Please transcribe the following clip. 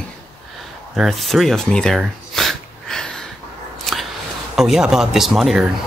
There are three of me there. Oh yeah, about this monitor.